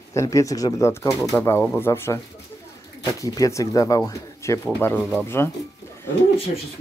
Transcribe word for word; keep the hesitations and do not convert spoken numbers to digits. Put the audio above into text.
Ten piecyk, żeby dodatkowo dawało, bo zawsze taki piecyk dawał ciepło bardzo dobrze.